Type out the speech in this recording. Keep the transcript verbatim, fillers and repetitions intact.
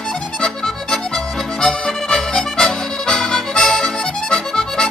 (no speech)